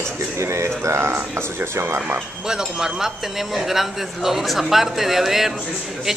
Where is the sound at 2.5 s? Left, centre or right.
Centre.